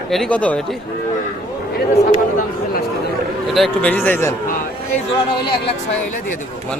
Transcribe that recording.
এটি কত? এটি এটা একটু বেশি চাইছেন। এই জোড়াটা হইলে 1 লাখ 6 হইলে দিয়ে দেবো। মানে।